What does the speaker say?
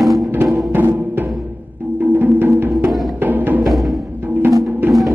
(no speech)